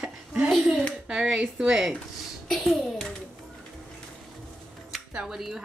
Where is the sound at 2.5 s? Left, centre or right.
Centre.